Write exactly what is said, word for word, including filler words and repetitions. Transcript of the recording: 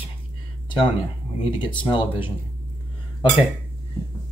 I'm telling you, we need to get smell-o-vision. Okay.